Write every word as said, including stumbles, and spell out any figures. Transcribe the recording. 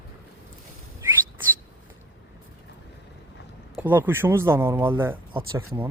Kula kuşumuz da normalde atacaktım onu.